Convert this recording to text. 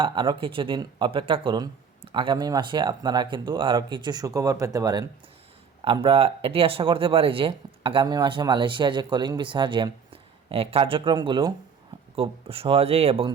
আরও কিছুদিন অপেক্ষা করুন, আগামী মাসে আপনারা কিন্তু আরও কিছু সুখবর পেতে পারেন। আমরা এটি আশা করতে পারি যে আগামী মাসে মালয়েশিয়া যে কলিং ভিসার যে কার্যক্রমগুলো খুব সহজেই এবং